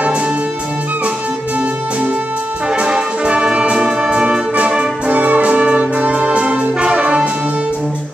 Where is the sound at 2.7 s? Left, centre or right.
Centre.